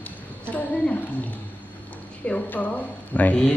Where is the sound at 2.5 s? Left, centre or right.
Left.